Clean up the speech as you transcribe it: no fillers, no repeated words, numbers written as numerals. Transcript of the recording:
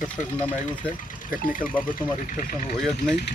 Reconstruction નામે આવ્યું છે. ટેકનિકલ બાબતોમાં રિકન્સ્ટ્રક્શન હોય જ નહીં.